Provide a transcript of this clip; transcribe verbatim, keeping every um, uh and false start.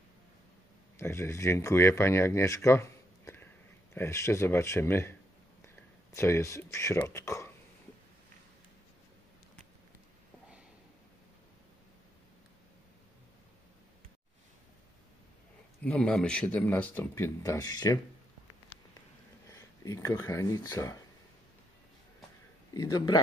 Także dziękuję Pani Agnieszko. A jeszcze zobaczymy, co jest w środku. No mamy siedemnastą piętnaście. I kochani, co? I dobra.